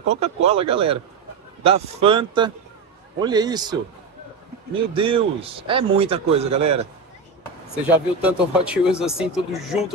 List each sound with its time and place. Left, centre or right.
0.1 s a man's voice: centre
4.7 s a man's voice: centre
7.7 s speech: centre